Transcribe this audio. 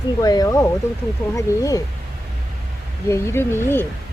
거예요. 오동통통하니 얘 이름이.